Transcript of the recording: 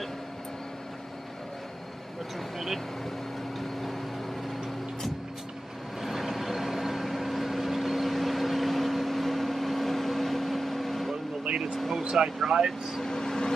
Retrofitted. Running the latest COSI drives.